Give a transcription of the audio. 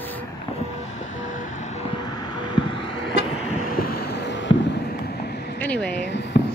Anyway.